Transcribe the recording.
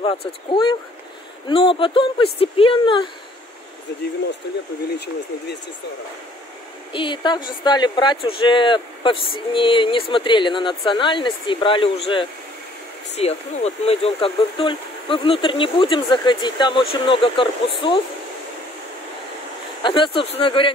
20 коек. Но потом постепенно... За 90 лет увеличилось на 240. И также стали брать уже, не смотрели на национальности и брали уже всех. Ну вот мы идем как бы вдоль. Мы внутрь не будем заходить, там очень много корпусов. Она, собственно говоря,